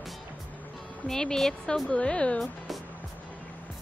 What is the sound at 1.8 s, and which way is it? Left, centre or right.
Speech, left.